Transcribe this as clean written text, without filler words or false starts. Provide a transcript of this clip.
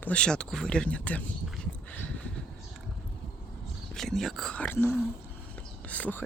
Площадку вирівняти. Блін, як гарно. Слухай.